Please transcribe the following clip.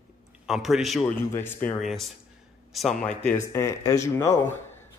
I'm pretty sure you've experienced something like this. And as you know,